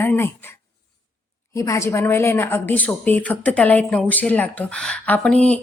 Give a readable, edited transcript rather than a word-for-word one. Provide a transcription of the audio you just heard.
नाहीत. ही भाजी बनवायला आहे ना अगदी सोपी, फक्त त्याला एक ना उशीर लागतो. आपण ही.